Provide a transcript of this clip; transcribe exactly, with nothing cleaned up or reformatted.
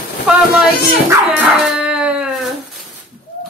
Помогите!